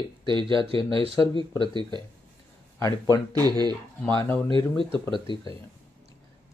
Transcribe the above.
तेजाचे नैसर्गिक प्रतीक आहे आणि पणती हे मानवनिर्मित प्रतीक आहे.